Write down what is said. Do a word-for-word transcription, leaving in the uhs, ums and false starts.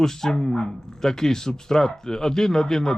Допустим, такий субстрат один, один,